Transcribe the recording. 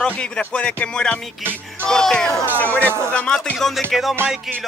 Rocky después de que muera Mickey. Corte, se muere Cus D'Amato y ¿dónde quedó Mikey?